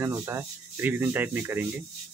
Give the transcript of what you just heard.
होता है, revision type में करेंगे।